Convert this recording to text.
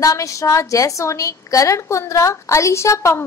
Mishra, Jai Soni, Karan Kundra, Alisha.